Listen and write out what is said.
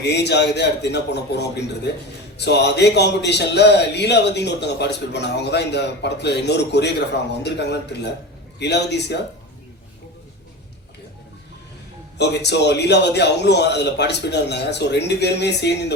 Age ஆகுது, அடுத்து என்ன பண்ண போறோம் அப்படின்றது. ஸோ அதே காம்படிஷன்ல லீலாவதின்னு ஒருத்தவங்க பார்ட்டிசிபேட் பண்ணாங்க. அவங்க தான் இந்த படத்துல இன்னொரு கொரியோகிராஃபர். அவங்க வந்திருக்காங்களான்னு தெரியல. லீலாவதி இஸ்யா? ஓகே, ஸோ லீலாவதி அவங்களும் அதில் பார்ட்டிசிபேட்டாக இருந்தாங்க. ஸோ ரெண்டு பேருமே சேர்ந்து இந்த